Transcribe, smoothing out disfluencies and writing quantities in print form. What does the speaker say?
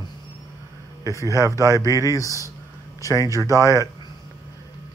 If you have diabetes, change your diet.